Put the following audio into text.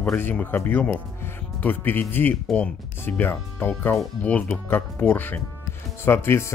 Невообразимых объемов, то впереди он себя толкал воздух как поршень. Соответственно,